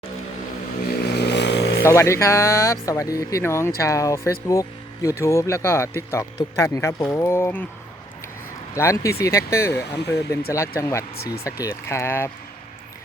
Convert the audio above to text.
สวัสดีครับ สวัสดีพี่น้องชาว Facebook YouTube แล้วก็ TikTok ทุกท่านครับผม ร้าน PC Tractor อำเภอเบญจลักษ์จังหวัดศรีสะเกษครับ